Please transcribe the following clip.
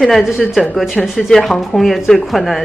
现在这是整个全世界航空业最困难。